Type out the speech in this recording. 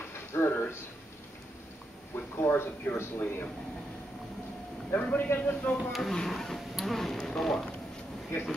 Girders with cores of pure selenium. Everybody get this so far? So what? I guess.